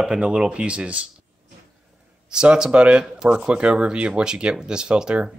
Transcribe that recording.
Up into little pieces. So that's about it for a quick overview of what you get with this filter.